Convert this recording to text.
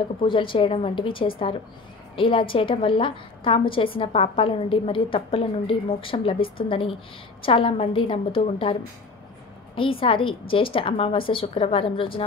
పూజలు చేయడం వంటివి చేస్తారు. ఇలా చేయటం వల్ల తాము చేసిన పాపాల నుండి మరియు తప్పుల నుండి మోక్షం లభిస్తుందని చాలామంది నమ్ముతూ ఉంటారు. ఈసారి జ్యేష్ఠ అమావాస్య శుక్రవారం రోజున.